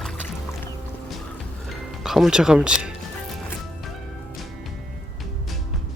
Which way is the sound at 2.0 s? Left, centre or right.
Centre.